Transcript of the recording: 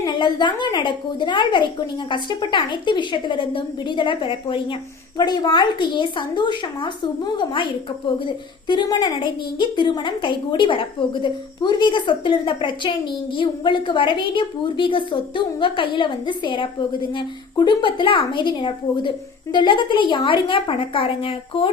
நல்லதுதாங்க நடக்கும். இது நாள் வரைக்கும் நீங்க கஷ்டப்பட்ட அனைத்து விஷயத்துல இருந்தும் விடுதலை பெற போறீங்க. உங்களுடைய வாழ்க்கையே சந்தோஷமா சுமூகமா இருக்க போகுது. திருமண நடை நீங்கி திருமணம் கைகூடி வரப்போகுது. பூர்வீக சொத்துல இருந்த பிரச்சனை நீங்கி உங்களுக்கு வரவேண்டிய பூர்வீக சொத்து உங்க கையில வந்து சேரப்போகுதுங்க. குடும்பத்துல அமைதி நிலப்போகுது. இந்த உலகத்துல யாருங்க பணக்காரங்க?